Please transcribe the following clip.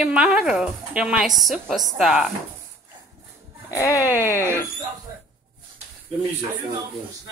Model, you're my superstar. Hey. Let me use your phone.